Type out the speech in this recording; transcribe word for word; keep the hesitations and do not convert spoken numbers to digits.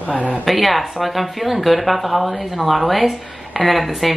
But, uh, but yeah, so like I'm feeling good about the holidays in a lot of ways. And then at the same